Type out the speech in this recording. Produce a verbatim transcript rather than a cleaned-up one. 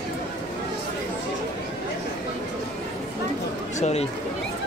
Sorry.